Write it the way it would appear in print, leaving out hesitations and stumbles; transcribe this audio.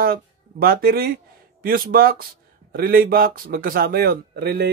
Battery, fuse box, relay box, magkasama yon. Relay.